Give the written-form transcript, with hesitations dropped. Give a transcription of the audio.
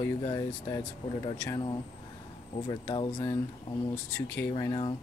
You guys that supported our channel, over 1,000, almost 2K right now.